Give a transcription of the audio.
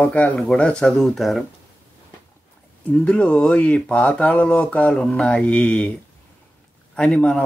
శ్లోకాలను కూడా చదువుతారు. ఇందులో ఈ పాతాళలోకాలు ఉన్నాయి అని మన